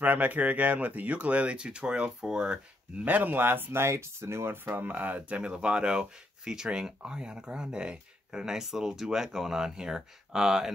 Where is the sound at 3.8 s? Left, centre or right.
Right.